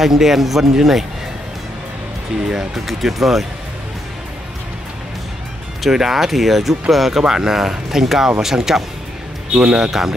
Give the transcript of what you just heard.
Xanh đen vân như thế này thì cực kỳ tuyệt vời. Chơi đá thì giúp các bạn thanh cao và sang trọng, luôn cảm.